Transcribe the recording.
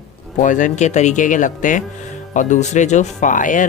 Poison के तरीके के लगते हैं, और दूसरे जो फायर।